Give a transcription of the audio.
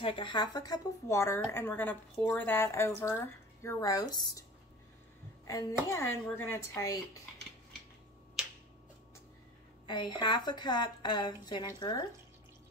Take a half a cup of water and we're going to pour that over your roast. And then we're going to take a half a cup of vinegar.